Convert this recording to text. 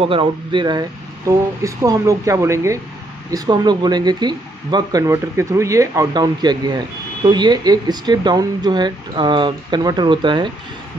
अगर आउट दे रहा है तो इसको हम लोग क्या बोलेंगे, इसको हम लोग बोलेंगे कि बक कन्वर्टर के थ्रू ये आउट डाउन किया गया है। तो ये एक स्टेप डाउन जो है कन्वर्टर होता है।